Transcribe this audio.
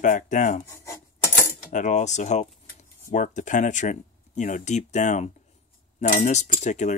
Back down. That'll also help work the penetrant, you know, deep down. Now in this particular